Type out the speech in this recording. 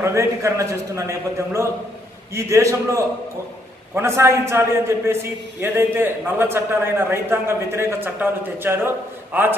ప్రైవేటీకరణ చేస్తున్న నేపథ్యంలో ఈ దేశంలో కొనసాగించాలి అని చెప్పేసి ఏదైతే నల్ల చట్టాలైన రైతాంగ వ్యతిరేక చట్టాలు తెచ్చారో ఆ